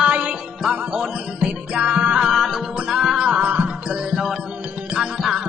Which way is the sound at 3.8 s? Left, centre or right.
Centre.